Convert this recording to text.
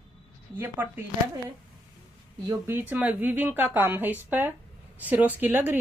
ये पट्टी है बे, यो बीच में वीविंग का काम है इस पे, सिरोस्की लग रही।